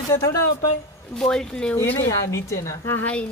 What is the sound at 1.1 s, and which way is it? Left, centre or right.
Speech, centre.